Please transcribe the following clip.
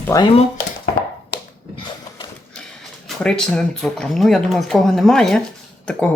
Посипаємо коричневим цукром. Ну, я думаю, в кого немає такого.